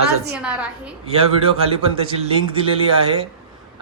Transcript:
आज येणार आहे. या व्हिडिओ खाली पण त्याची लिंक दिलेली आहे.